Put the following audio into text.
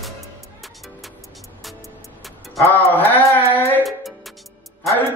Oh, hey. How you